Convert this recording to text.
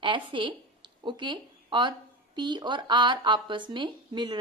ऐसे, ओके, और P और R आपस में मिल।